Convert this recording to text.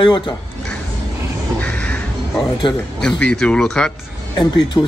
Toyota. Oh, I tell you. MP2 look hot. MP2.